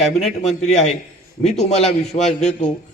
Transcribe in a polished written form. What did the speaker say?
Cabinet मंत्री आहे, मी तुम्हाला विश्वास देतो.